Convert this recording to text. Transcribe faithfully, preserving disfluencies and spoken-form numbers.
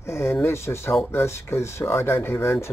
And let's just halt this because I don't have internet.